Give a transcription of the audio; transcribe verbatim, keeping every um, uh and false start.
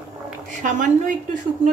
সামান্য একটু শুকনো।